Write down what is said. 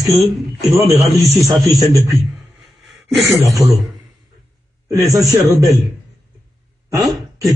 Que il doit me ramener ici, ça fait depuis. Mais c'est la polo. Les anciens rebelles, hein, qui